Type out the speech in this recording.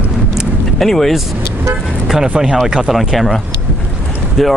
Anyways, kind of funny how I caught that on camera. There